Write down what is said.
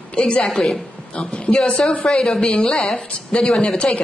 Exactly. Okay. You are so afraid of being left that you are never taken.